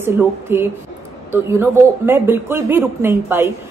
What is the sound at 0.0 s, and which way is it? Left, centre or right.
A woman's voice, centre.